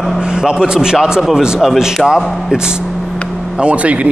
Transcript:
But I'll put some shots up of his shop. I won't say you can